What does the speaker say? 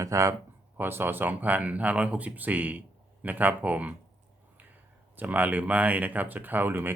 นะครับพศ 2564 นะครับผม จะมาหรือไม่นะครับ จะเข้าหรือไม่